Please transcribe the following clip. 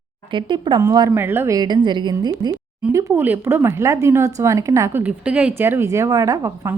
Locket ఇప్పుడు అమ్మవారి మెడలో వేయడం జరిగింది. వెండి పువ్వులు ఎప్పుడో మహిళా దినోత్సవానికి నాకు గిఫ్ట్గా ఇచ్చారు విజయవాడ ఒక.